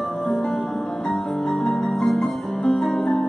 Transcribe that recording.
(no speech)